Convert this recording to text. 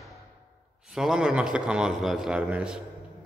Salam hörmətli kanal izləyicilərimiz.